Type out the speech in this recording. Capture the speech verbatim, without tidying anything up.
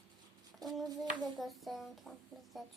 Kırmızıyı da gösteren kendimize.